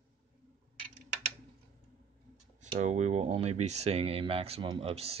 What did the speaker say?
So we will only be seeing a maximum of